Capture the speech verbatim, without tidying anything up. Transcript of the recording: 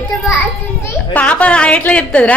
పాప ఎట్లా చెప్తుందిరా?